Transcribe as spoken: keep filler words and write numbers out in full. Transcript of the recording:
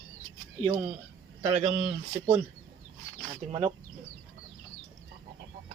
Yung talagang sipon ng ating manok.